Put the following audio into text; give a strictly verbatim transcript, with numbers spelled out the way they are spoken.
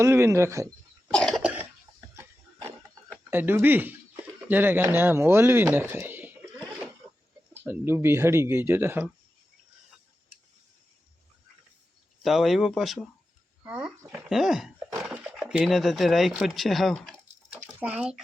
ઓલવીને રખાય. એ ડૂબી જરાક આને આમ ઓલવી નખાય. ડૂબી હળી ગઈ જો તો હાવ. તાવ આવ્યો પાછો? હા. હે કે એને તો તે રાખ્યો જ છે હાવ.